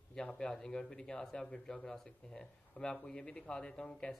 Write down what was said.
यहाँ पे आ जाएंगे और फिर यहाँ से आप विड्रॉ करा सकते हैं। और मैं आपको ये भी दिखा देता हूँ कैसे।